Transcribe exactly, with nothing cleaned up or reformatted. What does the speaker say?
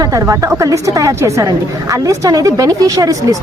తర్వాత ఒక లిస్ట్ తయారు చేశారండి. ఆ లిస్ట్ అనేది బెనిఫిషియరీస్ లిస్ట్.